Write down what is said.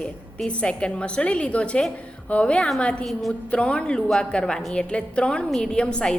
30 second મસળી લીધો છે. હવે આમાંથી હું 3 લુવા કરવાની, એટલે 3 મીડિયમ સાઇઝ.